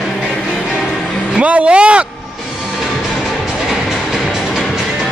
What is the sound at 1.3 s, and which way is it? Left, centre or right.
Vehicle, right.